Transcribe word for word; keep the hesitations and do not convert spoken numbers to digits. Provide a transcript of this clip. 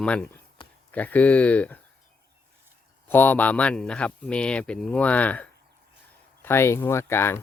มัน ก็คือ พ่อบามันนะครับ แม่เป็นงัว ไทยงัวกลาง